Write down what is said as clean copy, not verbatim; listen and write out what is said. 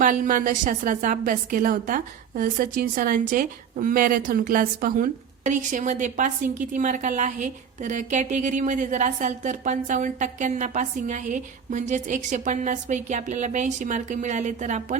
बालमानसशास्त्राचा अभ्यास केला होता सचिन सरांचे मॅरेथॉन क्लास पाहून. परीक्षेमध्ये पासिंग किती मार्काला आहे? तर कॅटेगरीमध्ये जर असाल तर 55 टक्क्यांना पासिंग आहे, म्हणजेच 150 पैकी आपल्याला 82 मार्क मिळाले तर आपण.